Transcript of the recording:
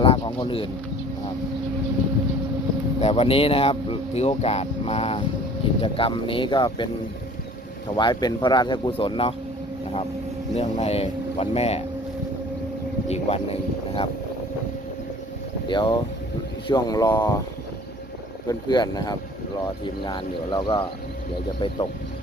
ระของคนอื่นนะครับ แต่วันนี้นะครับถือโอกาสมากิจกรรมนี้ก็เป็น ถวายเป็นพระราชกุศลเนาะนะครับ เนื่องในวันแม่ อีกวันหนึ่งนะครับ เดี๋ยว ช่วงรอ เพื่อนๆนะครับ รอทีมงานอยู่เราก็เดี๋ยวจะไปตก